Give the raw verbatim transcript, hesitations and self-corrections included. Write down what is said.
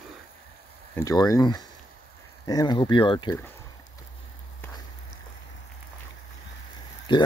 Enjoying, and I hope you are too.